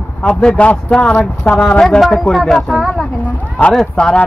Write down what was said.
আপনি গাছটা আর এক চারা আর এক জায়গা করে দিয়ে আসেন। আরে চারা।